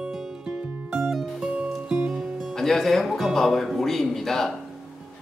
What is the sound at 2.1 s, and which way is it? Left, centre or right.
Music, centre.